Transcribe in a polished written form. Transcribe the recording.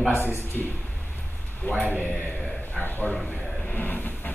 Embassy's tea while I call on.